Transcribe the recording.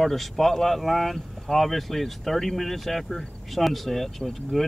The spotlight line, obviously it's 30 minutes after sunset, so it's good.